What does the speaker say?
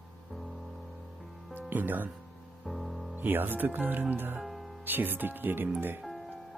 İnan, yazdıklarımda, çizdiklerimde.